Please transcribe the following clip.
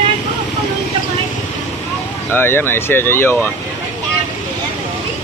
Giấc này xe chạy vô à.